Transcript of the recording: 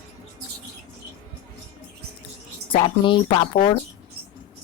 চাটনি, পাঁপড়।